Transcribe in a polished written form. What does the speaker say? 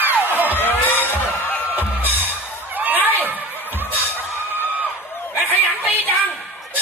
ไง ไอ้ขยันตีจัง